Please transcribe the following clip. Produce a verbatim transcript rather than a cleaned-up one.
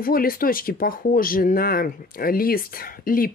Его листочки похожи на лист липы.